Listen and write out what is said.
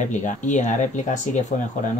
Réplica, y en la réplica sí que fue mejor.